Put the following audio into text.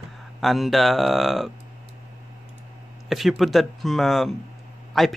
And if you put that IP